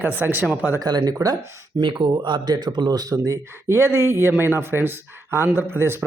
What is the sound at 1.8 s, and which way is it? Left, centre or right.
Speech, right.